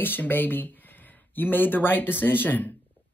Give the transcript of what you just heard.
Baby, you made the right decision.